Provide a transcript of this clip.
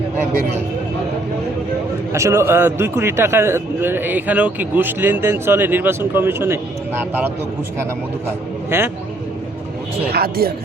হ্যাঁ, বের হয়ে আসবে। আসলে 2 কোটি টাকা এখানেও কি ঘুষ লেনদেন চলে নির্বাচন কমিশনে? না, তারা তো ঘুষ খায় না, মধু খায়। হ্যাঁ। বুঝছেন?